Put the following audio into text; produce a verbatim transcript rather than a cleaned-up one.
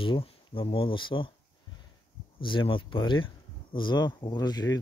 Да могат да се вземат пари за оръжие.